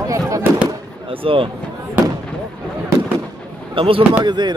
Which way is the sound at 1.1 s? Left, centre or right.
Right.